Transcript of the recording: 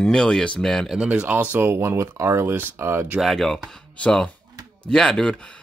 Nillious, man. And then there's also one with Arles Drago. So, yeah, dude.